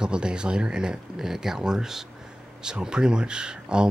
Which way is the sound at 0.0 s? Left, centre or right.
Centre.